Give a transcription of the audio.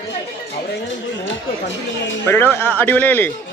പരിപാടി അടിപൊളിയായില്ലേ?